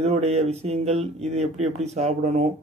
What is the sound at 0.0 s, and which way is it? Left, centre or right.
A man's voice, right.